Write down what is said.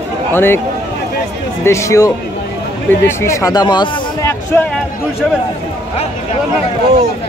অনেক দেশীয় বিদেশি সাদা মাছ।